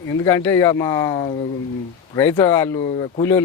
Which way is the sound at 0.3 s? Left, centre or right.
Centre.